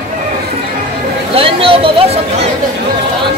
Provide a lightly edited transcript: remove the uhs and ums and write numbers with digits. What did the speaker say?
Line में आओ बाबा सब।